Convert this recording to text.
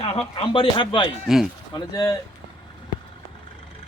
আমবাড়ি হাট ভাই, মানে যে।